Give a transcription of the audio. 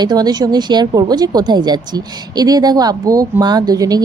তোমাদের সঙ্গে শেয়ার করবো যে কোথায় যাচ্ছি। এদিকে দেখো আব্বু মা দুজনে।